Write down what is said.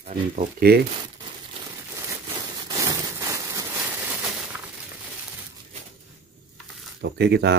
Dan toge. Toge kita